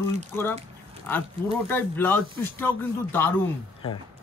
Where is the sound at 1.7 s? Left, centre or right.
Centre.